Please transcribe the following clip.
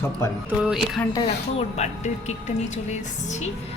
তো এখানটায় দেখো ওর বার্থডে কেকটা নিয়ে চলে এসেছি।